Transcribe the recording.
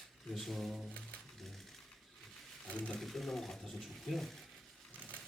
그래서 네, 아름답게 끝난 것 같아서 좋고요.